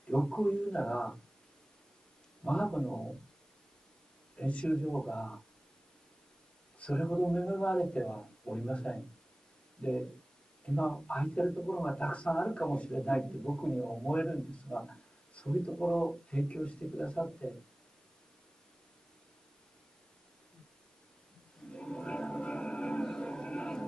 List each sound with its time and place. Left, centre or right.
0.1 s a man's voice: centre
2.4 s a man's voice: centre
4.4 s speech: left
6.8 s a man's voice: centre
21.7 s music: centre